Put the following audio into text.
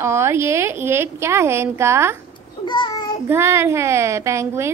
और ये क्या है इनका? घर है। पेंगुइन।